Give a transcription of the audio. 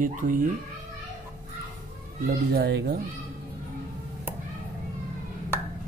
तो ये लग जाएगा।